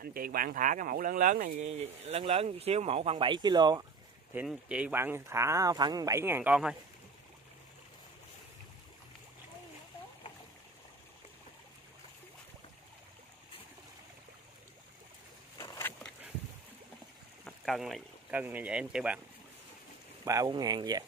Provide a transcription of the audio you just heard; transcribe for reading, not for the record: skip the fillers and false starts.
Anh chị bạn thả cái mẫu lớn lớn này, lớn lớn chút xíu, mẫu khoảng 7 kg thì anh chị bạn thả khoảng 7.000 con thôi. Cân như vậy anh chị bạn, 3-4 ngàn vậy.